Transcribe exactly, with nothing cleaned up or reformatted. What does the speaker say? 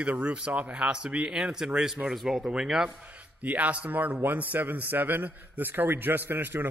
The roof's off, it has to be, and it's in race mode as well with the wing up. The Aston Martin one seven seven. This car we just finished doing a